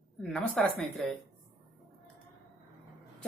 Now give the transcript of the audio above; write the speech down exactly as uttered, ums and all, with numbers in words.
ನಮಸ್ಕಾರ ಸ್ನೇಹಿತರೆ.